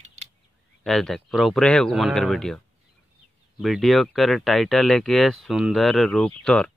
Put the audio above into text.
ए देख पूरा ऊपर है उमन कर वीडियो। वीडियो कर टाइटल है के सुंदर रूप तोर।